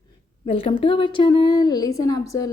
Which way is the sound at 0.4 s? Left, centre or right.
Left.